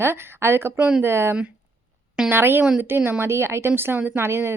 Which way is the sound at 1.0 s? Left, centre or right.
Right.